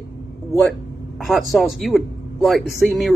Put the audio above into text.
What hot sauce you would like to see me